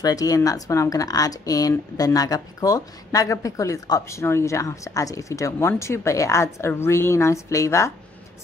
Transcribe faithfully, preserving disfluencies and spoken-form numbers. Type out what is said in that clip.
Ready, and that's when I'm going to add in the Naga pickle. Naga pickle is optional, you don't have to add it if you don't want to, but it adds a really nice flavor.